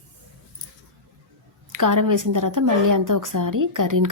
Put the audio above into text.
కారం వేసిన తర్వాత మళ్ళీ అంతా ఒకసారి కర్రీని.